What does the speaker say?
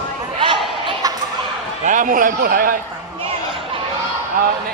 来啊，木来木来来。啊，